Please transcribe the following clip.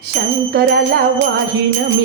शंकराला वाहीन मी.